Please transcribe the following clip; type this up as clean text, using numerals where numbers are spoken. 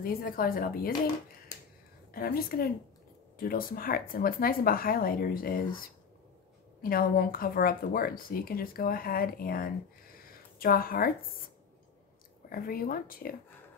These are the colors that I'll be using, and I'm just gonna doodle some hearts. And what's nice about highlighters is, you know, it won't cover up the words, so you can just go ahead and draw hearts wherever you want to.